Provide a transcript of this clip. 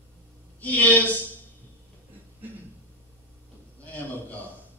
He is the Lamb of God.